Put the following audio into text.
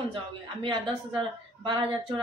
जाओगे। अब मेरा 10,000 12,000 चोरा।